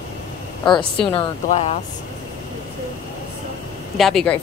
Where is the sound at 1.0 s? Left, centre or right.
Centre.